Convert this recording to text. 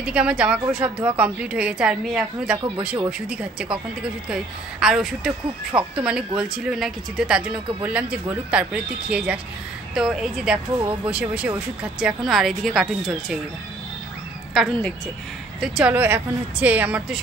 এদিকে আমার জামা কাপড় সব ধোয়া কমপ্লিট হয়ে গেছে। আর মেয়ে এখনও দেখো বসে ওষুধই খাচ্ছে, কখন থেকে ওষুধ খাই। আর ওষুধটা খুব শক্ত, মানে গলছিল না কিছুতে, তার জন্য ওকে বললাম যে গলুক তারপরে তুই খেয়ে যাস। তো এই যে দেখো ও বসে বসে ওষুধ খাচ্ছে এখনও, আর এদিকে কার্টুন চলছে, এইগুলো কার্টুন দেখছে। তো চলো এখন হচ্ছে আমার তো।